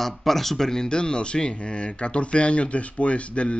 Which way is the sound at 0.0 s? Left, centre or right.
Centre.